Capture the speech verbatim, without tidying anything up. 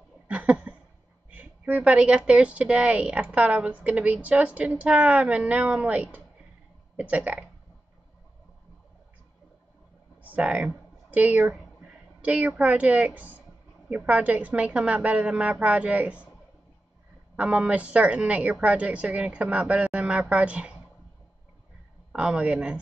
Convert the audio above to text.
Everybody got theirs today. I thought I was gonna be just in time, and now I'm late. It's okay. So, do your, do your projects. Your projects may come out better than my projects. I'm almost certain that your projects are gonna come out better than my project. Oh my goodness.